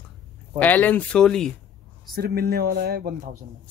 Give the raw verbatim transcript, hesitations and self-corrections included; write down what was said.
Elon सोली सिर्फ मिलने वाला है वन थाउजेंड में।